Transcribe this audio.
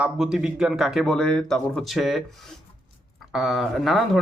তাপগতি বিজ্ঞান কাকে বলে, তারপর হচ্ছে নানান ধরনের।